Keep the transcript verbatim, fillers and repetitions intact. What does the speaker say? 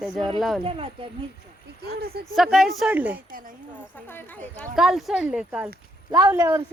त्याच्यावर लावले. सकाळी सोडले, काल सोडले, काल लावल्यावर.